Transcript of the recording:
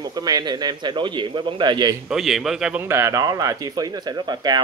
Một cái main thì anh em sẽ đối diện với vấn đề gì? Đối diện với cái vấn đề đó là chi phí nó sẽ rất là cao.